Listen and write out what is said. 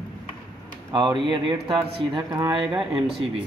और ये रेड तार सीधा कहाँ आएगा, MCB।